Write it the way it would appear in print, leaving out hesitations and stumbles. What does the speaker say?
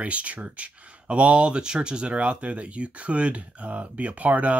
Grace Church. Of all the churches that are out there that you could be a part of,